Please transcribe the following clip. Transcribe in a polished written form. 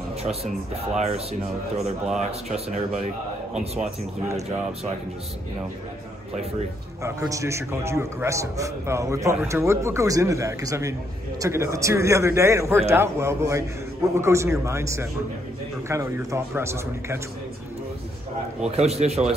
Trusting the Flyers, throw their blocks, trusting everybody on the SWAT teams to do their job so I can just, play free. Coach Disher called you aggressive with punt return. What goes into that? Because, I mean, took it at the 2 the other day and it worked out well, but, like, what goes into your mindset or kind of your thought process when you catch one? Well, Coach Dish always